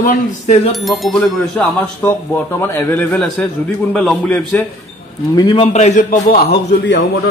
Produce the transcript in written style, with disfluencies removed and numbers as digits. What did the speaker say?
বৰ্তমান ষ্টেজত মই ক'বলৈ গৈ আছোঁ, আমাৰ ষ্টক বৰ্তমান এভেইলেবল আছে। যদি কোনোবাই ল'ম বুলি ভাবিছে, মিনিমাম প্ৰাইজত পাব। আহক জলদি য়াহু মটৰ।